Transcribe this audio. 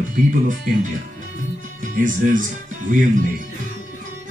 People of India is his real name.